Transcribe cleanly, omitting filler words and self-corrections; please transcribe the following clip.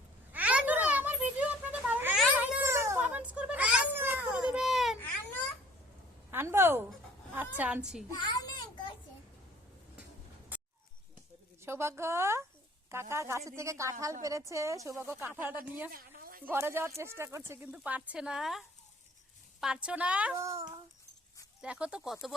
বন্ধুরা, আমার ভিডিও আপনাদের ভালো লাগলে লাইক করবেন, কমেন্টস করবেন আর সাবস্ক্রাইব করে দিবেন। আনবো? আচ্ছা, আনছি। সৌভাগ্য কাকা গাছের থেকে কাঁঠাল পেরেছে। সৌভাগ্য কাঁঠালটা নিয়ে ঘরে যাওয়ার চেষ্টা করছে, কিন্তু পারছে না। পারছো না? দেখো তো কত।